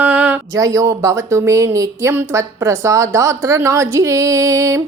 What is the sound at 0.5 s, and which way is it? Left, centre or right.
A woman's voice, right.